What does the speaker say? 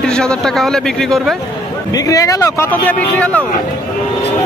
30,000 টাকা হলে বিক্রি করবে। বিক্রি হয়ে গেল? কত দিয়ে বিক্রি হলো?